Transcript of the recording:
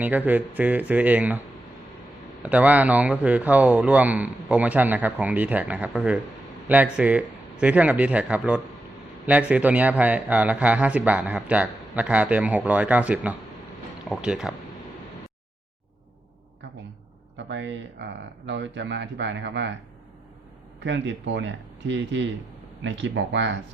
นี่ก็คือซื้อเองเนาะ แต่ว่าน้องก็คือเข้าร่วมโปรโมชั่นนะครับของ d t แทนะครับ ก็คือแลกซื้อเครื่องกับ d t แทครับลด แลกซื้อตัวนี้ภายราคา 50 บาทนะครับ จากราคาเต็ม 690 เนาะ โอเคครับ ครับผมต่อไป เราจะมาอธิบายนะครับว่า เครื่องติดโปรเนี่ยที่ในคลิปบอกว่า